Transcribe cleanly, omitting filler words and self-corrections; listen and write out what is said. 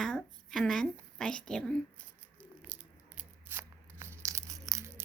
Hemen başlayalım.